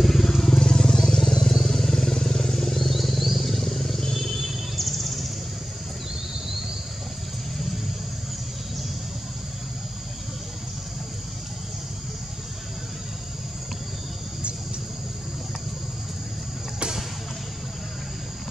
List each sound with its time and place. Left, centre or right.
0.0 s vehicle: centre; by 2.7 s left
2.7 s wild animals: centre
3.0 s wild animals: centre
3.3 s wild animals: centre